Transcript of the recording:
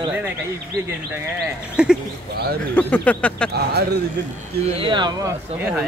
கை இப்படியே கேட்டுட்டாங்க. பாரு, ஆடுறது நிக்கவே இல்லை.